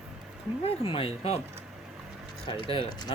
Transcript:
ทำไมชอบใส่แต่